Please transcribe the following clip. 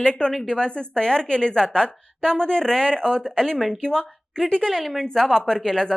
Electronic devices तयार केले जातात, त्यामध्ये rare earth element किंवा क्रिटिकल एलिमेंटचा वापर केला जातो.